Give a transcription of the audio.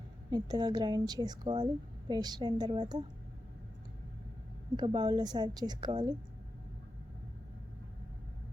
మెత్తగా గ్రైండ్ చేసుకోవాలి. పేస్ట్ అయిన తర్వాత ఇంకా బౌల్లో సర్వ్ చేసుకోవాలి.